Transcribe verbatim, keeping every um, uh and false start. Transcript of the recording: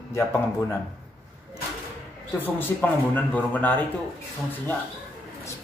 Ya, pengembunan. Itu fungsi pengembunan burung kenari itu fungsinya.